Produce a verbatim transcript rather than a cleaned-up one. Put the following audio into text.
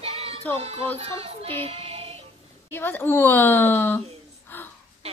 저거 선풍기. 이 맛, 우와.